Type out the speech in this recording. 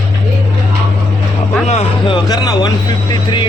अपना करना 153.